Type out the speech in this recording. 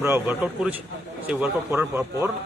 আমরা ওয়ার্কআউট করেছি, সেই ওয়ার্কআউট করার পর।